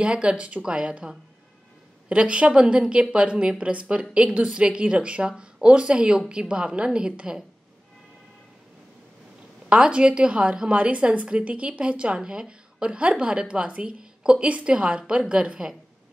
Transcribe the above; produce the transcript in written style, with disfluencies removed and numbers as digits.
यह कर्ज चुकाया था। रक्षाबंधन के पर्व में परस्पर एक दूसरे की रक्षा और सहयोग की भावना निहित है। आज यह त्यौहार हमारी संस्कृति की पहचान है और हर भारतवासी को इस त्यौहार पर गर्व है।